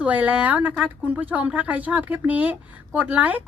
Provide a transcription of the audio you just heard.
วยแล้วนะคะ คุณผู้ชมถ้าใครชอบคลิปนี้ กดไลค์